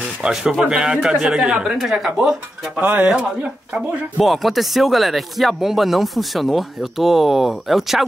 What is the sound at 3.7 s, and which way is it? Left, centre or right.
Speech, centre.